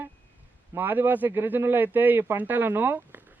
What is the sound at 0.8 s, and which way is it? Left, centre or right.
Speech, right.